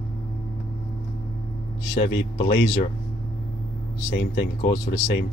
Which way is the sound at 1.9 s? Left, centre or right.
Left.